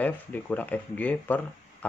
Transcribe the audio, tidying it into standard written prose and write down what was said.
F dikurang FG per A.